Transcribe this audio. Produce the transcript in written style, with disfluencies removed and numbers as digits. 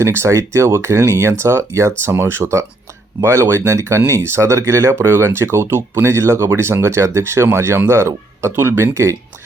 साहित्य व खेळणी यांचा यात समावेश होता. बालवैज्ञानिकांनी सादर केलेल्या प्रयोगांचे कौतुक पुणे जिल्हा कबड्डी संघाचे अध्यक्ष, माजी आमदार अतुल बेनके.